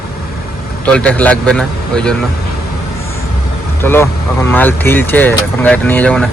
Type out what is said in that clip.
Toll tax লাগবে না, ওই জন্য। চলো এখন মাল ঠিলছে, এখন গাড়িটা নিয়ে যাবো না।